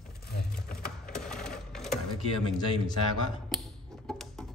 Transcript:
Đây. Cái kia mình dây mình xa quá.